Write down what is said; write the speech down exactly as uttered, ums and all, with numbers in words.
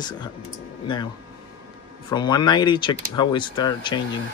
Now, from one ninety, check how it start changing.